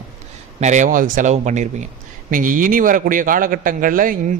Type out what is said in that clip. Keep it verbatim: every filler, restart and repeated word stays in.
நிறையாவும் அதுக்கு செலவும் பண்ணியிருப்பீங்க. நீங்கள் இனி வரக்கூடிய காலகட்டங்களில் இந்த.